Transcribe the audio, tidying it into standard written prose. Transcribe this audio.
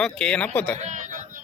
Oke, napa to?